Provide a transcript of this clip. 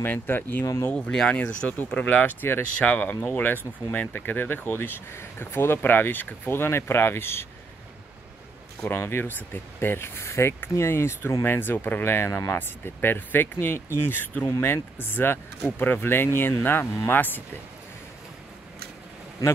Момента и има много влияние, защото управляващия решава много лесно в момента къде да ходиш, какво да правиш, какво да не правиш. Коронавирусът е перфектният инструмент за управление на масите. Перфектният инструмент за управление на масите. На